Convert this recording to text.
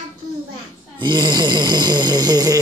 Yeah.